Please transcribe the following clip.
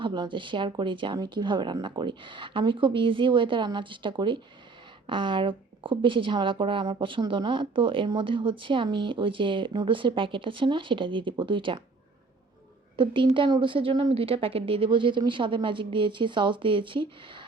ভাবলাম যে শেয়ার করি যে আমি কিভাবে রান্না করি। আমি খুব ইজি ওয়েতে রান্নার চেষ্টা করি, আর খুব বেশি ঝামেলা করা আমার পছন্দ না। তো এর মধ্যে হচ্ছে আমি ওই যে নুডলসের প্যাকেট আছে না, সেটা দিয়ে দিব 2টা। তো 3টা নুডলসের জন্য আমি 2টা প্যাকেট দিয়ে দেবো, যেহেতু আমি স্বাদের ম্যাজিক দিয়েছি, সস দিয়েছি।